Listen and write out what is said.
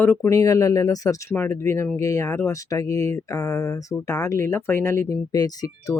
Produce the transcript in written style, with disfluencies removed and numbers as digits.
ಅವರು ಕುಣಿಗಲ್ಲಲ್ಲೆಲ್ಲ ಸರ್ಚ್ ಮಾಡಿದ್ವಿ, ನಮಗೆ ಯಾರೂ ಅಷ್ಟಾಗಿ ಸೂಟ್ ಆಗಲಿಲ್ಲ. ಫೈನಲಿ ನಿಮ್ಮ ಪೇಜ್ ಸಿಕ್ತು.